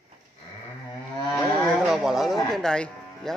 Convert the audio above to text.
Mấy nguyên cái lô bò lỡ lứa phía đây. Giá.